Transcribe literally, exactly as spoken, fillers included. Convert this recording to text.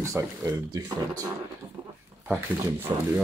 Looks like a different packaging from the